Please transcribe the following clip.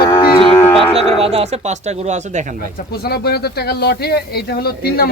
জি, একটু পাতলা করে বাঁধা আছে, 5টা গরু আছে, দেখেন ভাই। আচ্ছা, 95,000 টাকার লটে এইটা হলো 3।